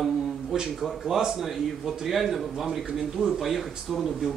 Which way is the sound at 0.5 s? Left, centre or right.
Centre.